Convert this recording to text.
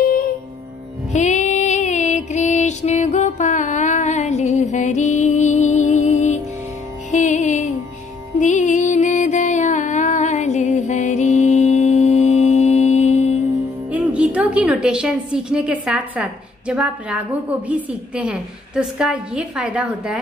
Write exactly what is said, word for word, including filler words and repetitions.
हे कृष्ण गोपाल हरि, हे दीन दयाल हरि। इन गीतों की नोटेशन सीखने के साथ साथ जब आप रागों को भी सीखते हैं तो उसका ये फ़ायदा होता है।